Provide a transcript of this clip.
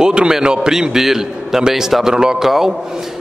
Outro menor primo dele também estava no local.